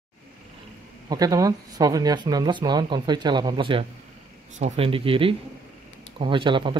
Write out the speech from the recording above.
Oke teman-teman, Sovereign F19 melawan Convoy C18 ya. Sovereign di kiri, Convoy C18.